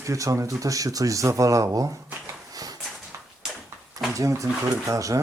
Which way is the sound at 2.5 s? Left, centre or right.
Right.